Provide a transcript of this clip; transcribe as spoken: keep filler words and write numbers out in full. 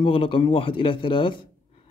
مغلقة من واحد إلى ثلاث.